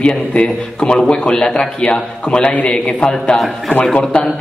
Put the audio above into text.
Como el hueco en la tráquea, como el aire que falta, como el cortante.